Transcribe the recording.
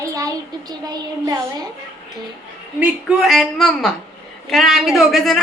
या युट्यूबचे नाव आहे Miku and mamma, कारण आम्ही दोघं जण.